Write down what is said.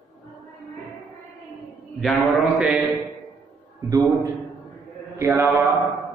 जानवरों से दूध के अलावा।